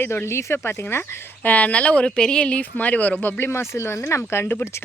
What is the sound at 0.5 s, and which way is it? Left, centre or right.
Speech, left.